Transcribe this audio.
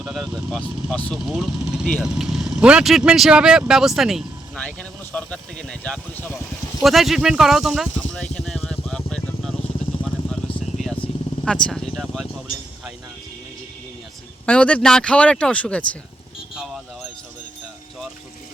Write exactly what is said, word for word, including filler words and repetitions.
টাকার পাঁচশো গুড় দিতেই হবে। ঘোড়ার ট্রিটমেন্ট সেভাবে ব্যবস্থা নেই? না, এখানে কোনো সরকার থেকে নেই, যা করি সব আমরা। কোথায় ট্রিটমেন্ট করাও তোমরা? আমরা এখানে আমরা আপনার আপনার ওষুধের দোকানে ফার্মেসি দিয়ে আসি। আচ্ছা। যেটা হয় প্রবলেম খাই না, সেখানে গিয়ে কিনে নিয়ে আসি। মানে ওদের না খাওয়ার একটা অসুখ আছে। খাওয়া দাওয়া এসবের একটা জ্বর সর্দি।